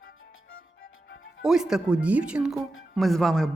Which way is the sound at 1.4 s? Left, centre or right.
Centre.